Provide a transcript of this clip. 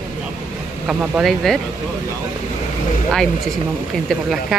Como podéis ver, hay muchísima gente por las calles.